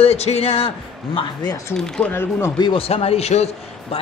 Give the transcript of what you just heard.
De China, más de azul con algunos vivos amarillos. Va.